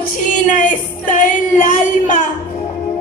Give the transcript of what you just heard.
China está el alma.